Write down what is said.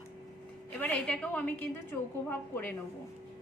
এবার এইটাকেও আমি কিন্তু চৌকো ভাব করে নেব।